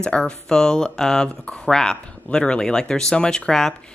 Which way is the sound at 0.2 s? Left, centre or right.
Centre.